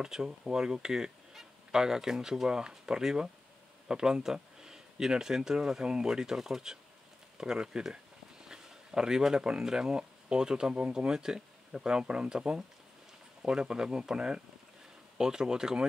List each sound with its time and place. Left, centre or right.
0.0 s speech: centre